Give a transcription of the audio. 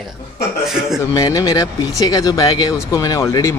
तो मैंने मेरा पीछे का जो बैग है उसको मैंने ऑलरेडी।